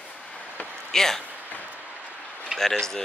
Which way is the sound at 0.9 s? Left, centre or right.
Centre.